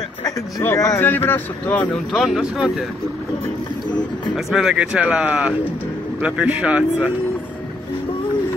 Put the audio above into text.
È gigante. Oh, ma bisogna liberare sto tonno, è un tonno secondo te? Aspetta che c'è la pesciazza.